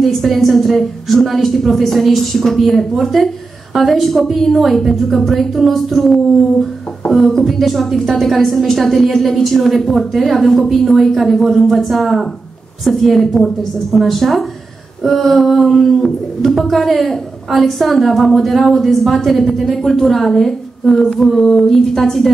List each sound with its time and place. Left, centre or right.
0.0 s a woman's voice: centre